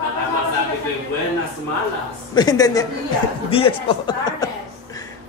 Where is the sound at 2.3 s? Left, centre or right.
Centre.